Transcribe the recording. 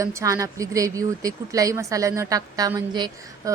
छान आपली ग्रेव्ही होते, कुठलाही मसाला न टाकता म्हणजे.